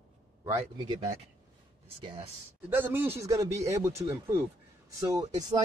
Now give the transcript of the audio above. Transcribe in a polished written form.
Right? Let me get back this gas. It doesn't mean she's going to be able to improve. So it's like